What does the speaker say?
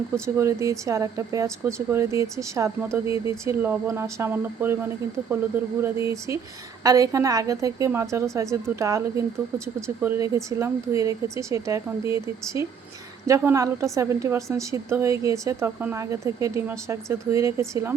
কুচি করে দিয়েছি, আর একটা পেঁয়াজ কুচি করে দিয়েছি, স্বাদ মতো দিয়ে দিয়েছি লবণ আর সামান্য পরিমাণে কিন্তু হলুদের গুঁড়া দিয়েছি। আর এখানে আগে থেকে মাঝারো সাইজের দুটো আলু কিন্তু কুচি কুচি করে রেখেছিলাম, ধুয়ে রেখেছি, সেটা এখন দিয়ে দিচ্ছি। যখন আলুটা 70% সিদ্ধ হয়ে গিয়েছে তখন আগে থেকে ডিমার শাক যে ধুয়ে রেখেছিলাম।